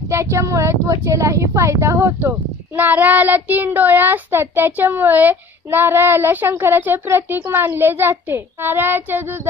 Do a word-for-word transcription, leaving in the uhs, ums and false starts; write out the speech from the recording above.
त्याच्यामुळे त्वचेलाही फायदा होतो. नारळाला तीन डोळे असतात, त्याच्यामुळे नारळाला शंकराचे प्रतीक मानले जाते. नारळाच्या दुधात.